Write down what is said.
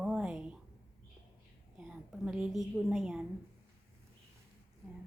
Yan, pag naliligo na yan. Yan.